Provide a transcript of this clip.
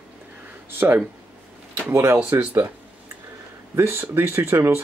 So, what else is there? These two terminals